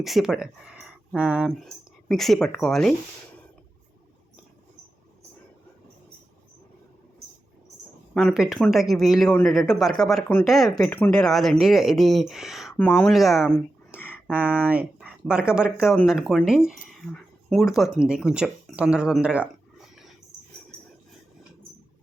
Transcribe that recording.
Mixie పట్టుకోవాలి. మనం పెట్టుకుంటాకి వీలుగా ఉండేటట్టు బరక బరక ఉంటే పెట్టుకుంటే రాదండి. ఇది మామూలుగా బరక బరకగా ఉందనుకోండి ఊడిపోతుంది కొంచెం తొందర తొందరగా.